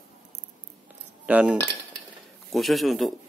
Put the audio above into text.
Dan khusus untuk